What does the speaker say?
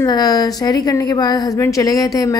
सहरी करने के बाद हस्बैंड चले गए थे। मैं